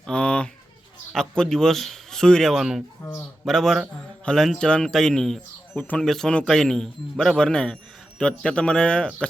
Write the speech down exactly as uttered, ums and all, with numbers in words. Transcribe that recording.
આખો દિવસ સૂઈ રહેવાનું, બરાબર? હલનચલન કંઈ નહીં, ઉઠવાનું બેસવાનું કંઈ નહીં, બરાબર ને? તો અત્યારે તમારે.